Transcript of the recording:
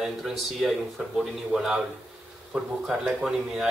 Dentro en sí hay un fervor inigualable por buscar la ecuanimidad.